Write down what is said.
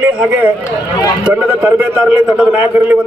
ಹಾಗೆ ತಂಡದ ತರಬೇತರಲ್ಲಿ, ತಂಡದ ನಾಯಕರಲ್ಲಿ.